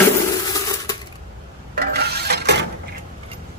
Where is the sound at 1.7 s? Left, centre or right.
Right.